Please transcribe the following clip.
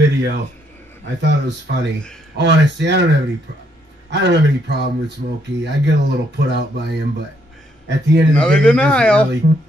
Video. I thought it was funny. Honestly, I don't have any problem with Smokey. I get a little put out by him, but at the end of the day, denial. Really.